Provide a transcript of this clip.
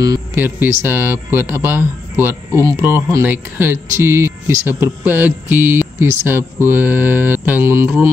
biar bisa buat apa? Buat umroh, naik haji, bisa berbagi, bisa buat bangun rumah.